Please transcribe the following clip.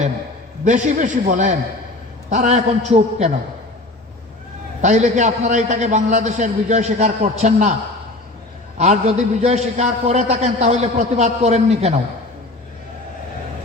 বেশি বেশি বলেন, তারা এখন চুপ কেন? তাইলে কি আপনারা এটাকে বাংলাদেশের বিজয় স্বীকার করছেন না? আর যদি বিজয় স্বীকার করে থাকেন, তাহলে প্রতিবাদ করেননি কেন?